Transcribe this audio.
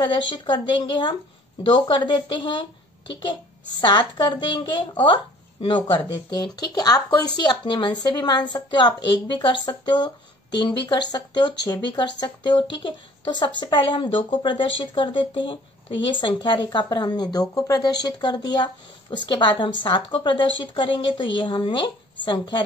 प्रदर्शित कर देंगे, हम 2 कर देते हैं, ठीक है, 7 कर देंगे और 9 कर देते हैं, ठीक है। आप कोई सी अपने मन से भी मान सकते हो, आप 1 भी कर सकते हो, 3 भी कर सकते हो, 6 भी कर सकते हो, ठीक है। तो सबसे पहले हम 2 को प्रदर्शित कर देते हैं, तो ये संख्या रेखा पर हमने 2 को प्रदर्शित कर दिया। उसके बाद हम 7 को प्रदर्शित करेंगे, तो ये हमने संख्या